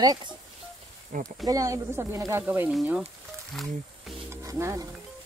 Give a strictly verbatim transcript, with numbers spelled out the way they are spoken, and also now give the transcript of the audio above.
Rex, Opo. Ganyan ang ibig ko sabihin na gagawin ninyo. Hmm. Nag.